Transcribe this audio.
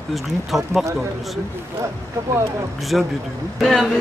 Özgürlük tatmak daha doğrusu. Güzel bir duygu.